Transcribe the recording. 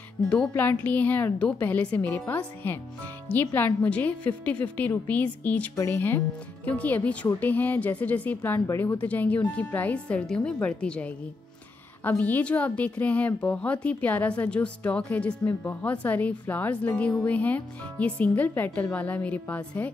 दो प्लांट लिए हैं और दो पहले से मेरे पास हैं। ये प्लांट मुझे 50-50 रुपीज़ ईच पड़े हैं, क्योंकि अभी छोटे हैं। जैसे जैसे ये प्लांट बड़े होते जाएंगे उनकी प्राइस सर्दियों में बढ़ती जाएगी। अब ये जो आप देख रहे हैं बहुत ही प्यारा सा जो स्टॉक है जिसमें बहुत सारे फ्लावर्स लगे हुए हैं, ये सिंगल पेटल वाला मेरे पास है।